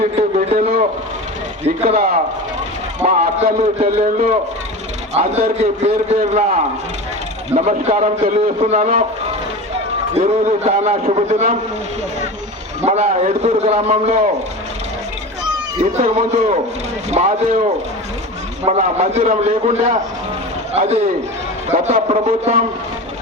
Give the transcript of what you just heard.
బిడ్డలు, ఇక్కడ మా అక్కలు చెల్లెళ్ళు అందరికీ పేరు పేరున నమస్కారం తెలియజేస్తున్నాను. ఈరోజు చాలా శుభదినం. మన ఎడ్తూరు గ్రామంలో ఇంతకుముందు మహాదేవ్ మన మందిరం లేకుండా అది గత ప్రభుత్వం.